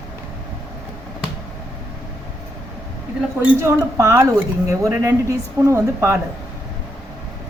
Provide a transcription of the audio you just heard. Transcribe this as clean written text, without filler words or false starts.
இதில் கொஞ்சோண்டு பால் ஊற்றிங்க. ஒரு 2 டீஸ்பூன் வந்து பால்.